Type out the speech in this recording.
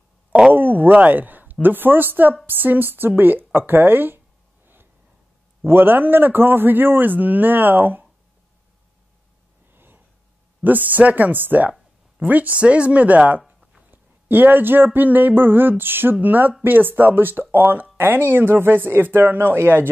Alright, the first step seems to be okay. What I'm gonna configure is now the second step, which says me that EIGRP neighborhood should not be established on any interface if there are no